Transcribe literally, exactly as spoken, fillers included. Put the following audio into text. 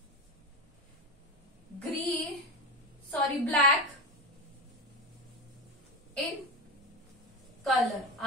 Green, sorry, black in color.